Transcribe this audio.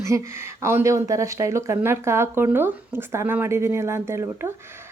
ಅವನದೇ ಒಂಥರ ಸ್ಟೈಲು. ಕನ್ನಡಕ ಹಾಕ್ಕೊಂಡು ಸ್ನಾನ ಮಾಡಿದ್ದೀನಿ ಅಲ್ಲ ಅಂತ ಹೇಳ್ಬಿಟ್ಟು.